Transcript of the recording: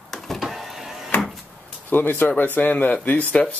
So let me start by saying that these steps